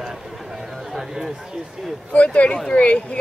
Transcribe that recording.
4:33. You